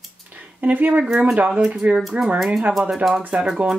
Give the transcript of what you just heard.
And if you ever groom a dog, like if you're a groomer and you have other dogs that are going